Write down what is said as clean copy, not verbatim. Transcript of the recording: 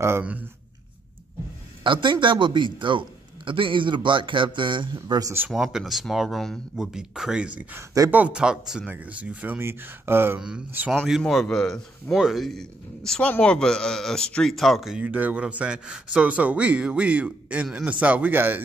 I think that would be dope. I think Eazy the Black Captain versus Swamp in a small room would be crazy. They both talk to niggas, you feel me? Swamp, he's more of a street talker, you dig what I'm saying? So we in the South, we got,